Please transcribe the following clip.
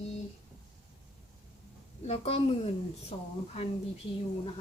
แล้วก็12,000 BTU นะคะ